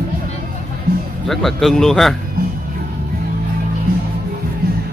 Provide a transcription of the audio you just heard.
Rất là cưng luôn ha.